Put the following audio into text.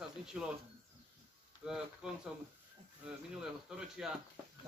Sa zničilo koncom minulého storočia.